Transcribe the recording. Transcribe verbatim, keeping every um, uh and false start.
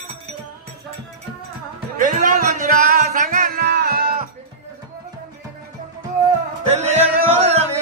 పెళ్ళి.